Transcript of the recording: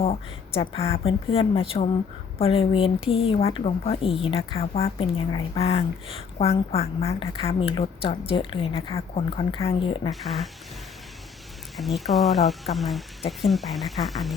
จะพาเพื่อนๆมาชมบริเวณที่วัดหลวงพ่ออีนะคะ ว่าเป็นอย่างไรบ้าง กว้างขวางมากนะคะ มีรถจอดเยอะเลยนะคะ คนค่อนข้างเยอะนะคะ อันนี้ก็เรากำลังจะขึ้นไปนะคะ อันนี้